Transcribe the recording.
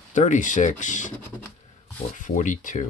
36, or 42.